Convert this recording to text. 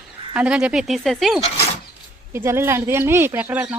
అందుకని చెప్పి ఇది తీసేసి ఈ జల్లి లాంటిది అన్ని ఇప్పుడు ఎక్కడ పెడుతున్నాం.